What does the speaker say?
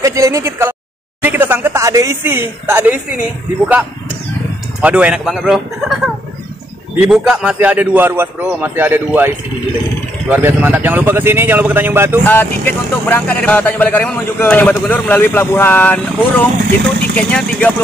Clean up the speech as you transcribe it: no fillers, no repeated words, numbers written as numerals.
Kecil ini kalau ini kita sangka tak ada isi, tak ada isi nih. Dibuka. Waduh, enak banget, bro. Dibuka masih ada dua ruas, bro, masih ada dua isi biji lagi. Luar biasa mantap. Jangan lupa ke sini, jangan lupa ke Tanjung Batu. Tiket untuk berangkat dari Tanjung Balai Karimun menuju ke Tanjung Batu Kundur melalui Pelabuhan Urung itu tiketnya 30.